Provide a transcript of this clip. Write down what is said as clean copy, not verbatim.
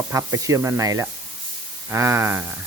พับไปเชื่อมด้านในแล้ว